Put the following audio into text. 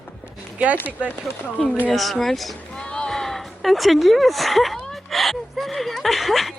Gerçekten çok havalı ya. Güneş var. Çekeyim misin? Sen de gel.